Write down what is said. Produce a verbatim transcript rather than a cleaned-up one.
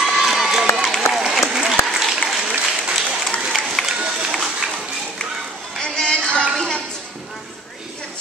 And then uh, we have, we have.